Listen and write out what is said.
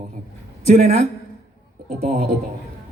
ครับ ชื่ออะไรนะ โอปอโอปอ